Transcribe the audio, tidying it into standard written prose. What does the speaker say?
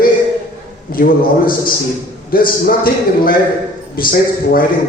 You will always succeed. There's nothing in life besides providing.